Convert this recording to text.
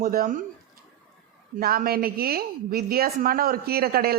முதம் நாம் இன்னைக்கு வித்தியாசமான ஒரு கீரை கடையில்.